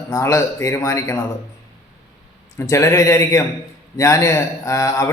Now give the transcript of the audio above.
നാൾ തീരുമാനിക്കണത്. ചിലർ വിചാരിക്കും ഞാൻ.